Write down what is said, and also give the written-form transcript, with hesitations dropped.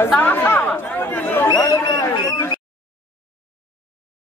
Sawa sawa.